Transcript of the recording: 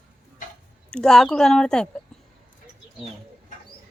గాకులు కనబడితే అయిపోయి.